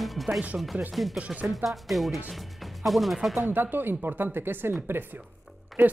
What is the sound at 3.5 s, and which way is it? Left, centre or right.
Speech, right.